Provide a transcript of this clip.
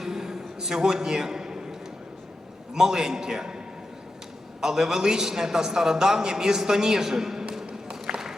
Сьогодні в маленьке, але величне та стародавнє місто Ніжин.